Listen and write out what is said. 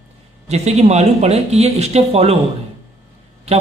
जैसे कि मालूम पड़े कि ये स्टेप फॉलो हो रहे हैं। क्या?